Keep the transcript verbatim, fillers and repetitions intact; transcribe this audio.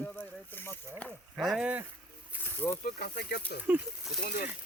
ರೈತರ ಮಕ್ಕಳು. ರೋಸು ಕಸ ಕೆತ್ತು ಕುತ್ಕೊಂಡಿವ.